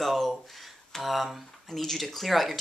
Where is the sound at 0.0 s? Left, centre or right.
Centre.